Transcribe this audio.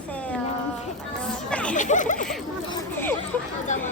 안녕하세요.